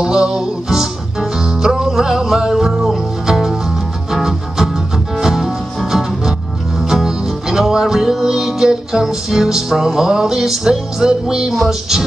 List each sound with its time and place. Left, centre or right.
0.0 s music: centre